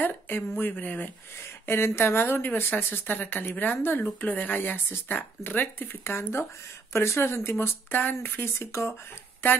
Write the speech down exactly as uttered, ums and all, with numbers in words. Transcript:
En muy breve. El entramado universal se está recalibrando, el núcleo de Gaia se está rectificando, por eso lo sentimos tan físico, tan